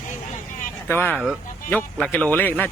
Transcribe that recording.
แต่ว่ายกหลักกิโลเลขน่า